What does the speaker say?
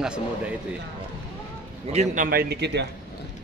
Nggak semudah itu ya. Mungkin nambahin dikit ya.